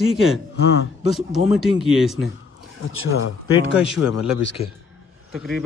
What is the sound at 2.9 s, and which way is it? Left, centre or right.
Speech, left.